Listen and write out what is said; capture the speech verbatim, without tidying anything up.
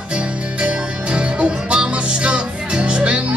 Obama stuff, spend.